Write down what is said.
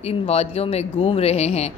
इन वादियों में घूम रहे हैं।